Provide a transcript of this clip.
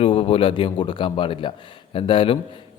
രൂപ പോലും അധികം കൊടുക്കാൻ പാടില്ല. എന്തായാലും.